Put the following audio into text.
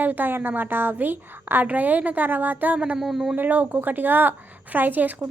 అవుతాయి అన్నమాట అవి. ఆ డ్రై అయిన తర్వాత మనము నూనెలో ఒక్కొక్కటిగా ఫ్రై చేసుకుంటూ.